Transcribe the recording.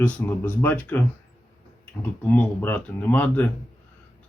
Сина без батька, допомогу брати нема де.